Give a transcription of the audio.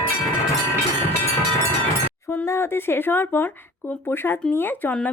সন্ধ্যা আরতি শেষ হওয়ার পর প্রসাদ নিয়ে।